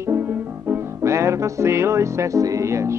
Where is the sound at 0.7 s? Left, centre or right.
Right.